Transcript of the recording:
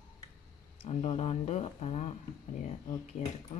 ஒன்றோட ஒன்று அப்போ தான் ஓகே இருக்கும்.